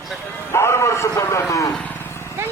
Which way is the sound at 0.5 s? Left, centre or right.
Left.